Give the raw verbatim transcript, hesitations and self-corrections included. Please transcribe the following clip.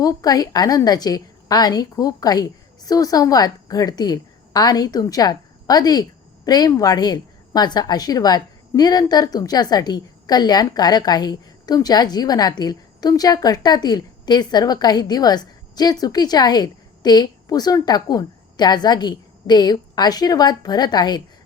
खूप काही आनंदाचे आणि खूप काही सुसंवाद घडतील आणि तुमच्यात अधिक प्रेम वाढेल. माझा आशीर्वाद निरंतर तुमच्यासाठी कल्याणकारक आहे. तुमच्या जीवनातील, तुमच्या कष्टातील ते सर्व काही दिवस जे चुकीचे आहेत ते पुसून टाकून त्या जागी देव आशीर्वाद भरत आहेत.